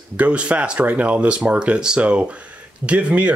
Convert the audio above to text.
Goes fast right now in this market, so give me a